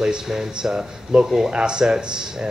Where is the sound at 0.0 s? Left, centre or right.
Centre.